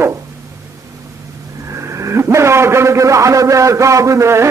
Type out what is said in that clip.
ملاك لك على بأسابنا.